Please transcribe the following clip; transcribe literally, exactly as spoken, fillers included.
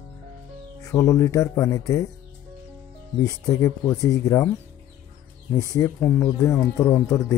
ষোলো লিটার পানিতে বিশ থেকে পঁচিশ গ্রাম মিশিয়ে পনেরো দিন অন্তর অন্তর।